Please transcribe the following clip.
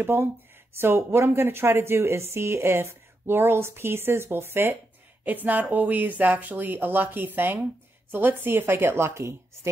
So what I'm going to try to do is see if Laurel's pieces will fit. It's not always actually a lucky thing. So let's see if I get lucky. Stay.